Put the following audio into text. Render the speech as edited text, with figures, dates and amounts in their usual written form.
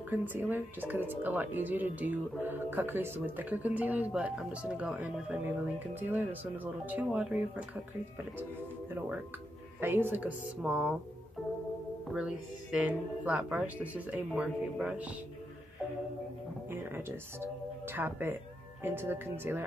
Concealer, just because it's a lot easier to do cut creases with thicker concealers, but I'm just going to go in with my Maybelline concealer. This one is a little too watery for a cut crease, but it'll work. I use like a small, really thin flat brush. This is a Morphe brush, and I just tap it into the concealer.